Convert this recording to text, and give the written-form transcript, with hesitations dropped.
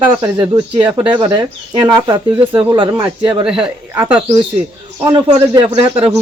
তাড়াতাড়ি যে দৌড়ছি, এরপরে এবারে এন আতাতি গেছে, হোলার মারছি, এবারে আতাতি হয়েছে। অনপরে দিয়ে পরে তারা।